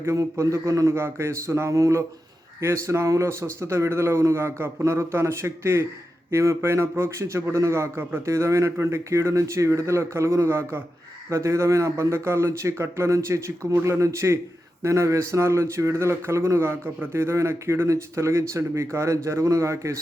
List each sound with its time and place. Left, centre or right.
0.0 s speech: right